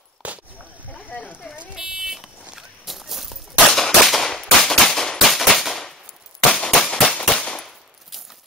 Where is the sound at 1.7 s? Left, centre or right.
Centre.